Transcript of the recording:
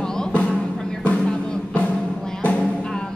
From your first album, Glam.